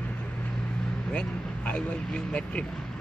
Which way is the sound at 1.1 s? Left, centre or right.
Left.